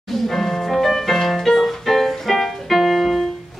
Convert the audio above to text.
(no speech)